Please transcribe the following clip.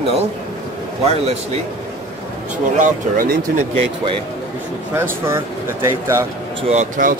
Wirelessly to a router, an internet gateway, which will transfer the data to a cloud.